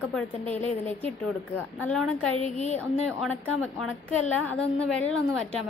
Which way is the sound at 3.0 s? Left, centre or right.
Centre.